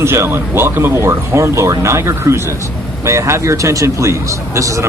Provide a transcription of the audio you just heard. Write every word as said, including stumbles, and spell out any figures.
And gentlemen, welcome aboard Hornblower Niagara Cruises. May I have your attention, please? This is an